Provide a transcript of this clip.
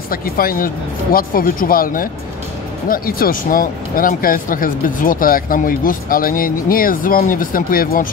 Jest taki fajny, łatwo wyczuwalny. No i cóż, no, ramka jest trochę zbyt złota jak na mój gust, ale nie jest zła, on nie występuje wyłącznie.